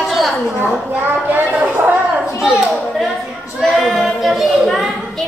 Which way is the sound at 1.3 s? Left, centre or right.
Right.